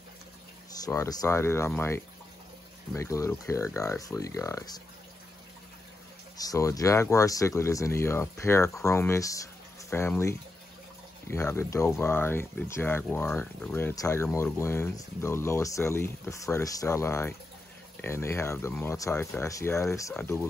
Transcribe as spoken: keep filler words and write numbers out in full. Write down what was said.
So I decided I might make a little care guide for you guys. So a jaguar cichlid is in the uh, Parachromis family. You have the Dovii, the Jaguar, the Red Tiger Motoguens, the Loisellei, the Frederickelli, and they have the Multifasciatus, I do believe.